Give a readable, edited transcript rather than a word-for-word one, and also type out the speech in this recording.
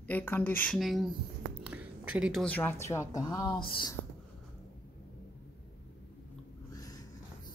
Air conditioning, Trellydoors right throughout the house.